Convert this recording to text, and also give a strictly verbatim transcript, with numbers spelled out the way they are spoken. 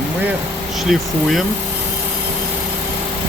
Мы шлифуем.